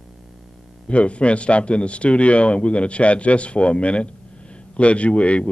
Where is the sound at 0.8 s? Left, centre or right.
Left.